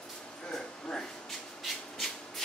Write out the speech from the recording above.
Good. Come here.